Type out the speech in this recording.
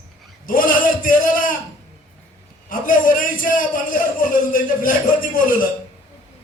2013ला आपल्या वरळीच्या बंगल्यावर बोलवलं, त्यांच्या फ्लॅटवरती बोलवलं.